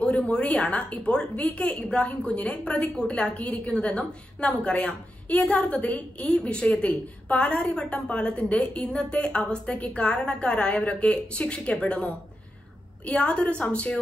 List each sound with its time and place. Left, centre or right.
0.0 s a woman's voice: centre